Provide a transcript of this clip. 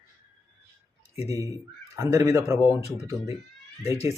ఇది అందరి మీద ప్రభావం చూపుతుంది. దయచేసి.